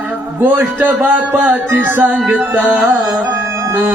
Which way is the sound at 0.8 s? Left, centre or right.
Right.